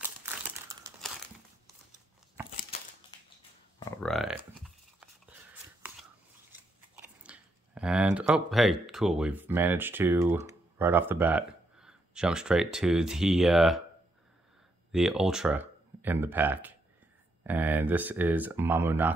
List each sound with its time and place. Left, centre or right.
0.0 s crumpling: centre
3.8 s a sound: centre
6.5 s chewing: centre
8.8 s speech: centre
14.9 s speech: centre